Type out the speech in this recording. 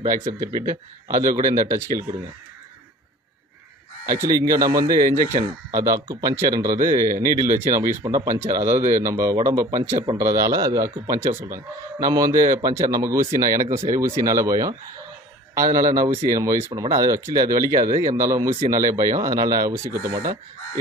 Back side திருப்பிட்டு அதில் கூட இந்த டச் கீழ் கொடுங்க. ஆக்சுவலி இங்கே நம்ம வந்து இன்ஜெக்ஷன், அது அக்கு பஞ்சர்ன்றது நீடில் வச்சு நம்ம யூஸ் பண்ணுறோம். பஞ்சர் அதாவது நம்ம உடம்பை பஞ்சர் பண்ணுறதால அது அக்கு பஞ்சர் சொல்கிறாங்க. நம்ம வந்து பஞ்சர் நமக்கு ஊசினா எனக்கும் சரி ஊசினால பயம், அதனால் நான் ஊசி நம்ம யூஸ் பண்ண மாட்டேன். அது ஆக்சுவலி அது வலிக்காது, இருந்தாலும் ஊசினாலே பயம், அதனால் ஊசி குத்த மாட்டேன்.